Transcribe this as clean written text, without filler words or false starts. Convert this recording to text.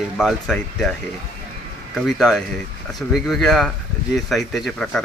बालसाहित्य आहे, कविता आहे, असं वेगवेगळ्या जे साहित्याचे प्रकार.